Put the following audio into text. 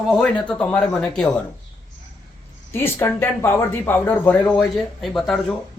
હોય ને તો તમારે મને કહેવાનું. 30 કન્ટેન્ટ પાવરથી પાવડર ભરેલો હોય છે. અહીં બતાડજો.